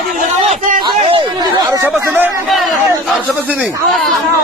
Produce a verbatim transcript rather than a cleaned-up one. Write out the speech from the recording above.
আরো সব আছে না? আরো সব আছে নি?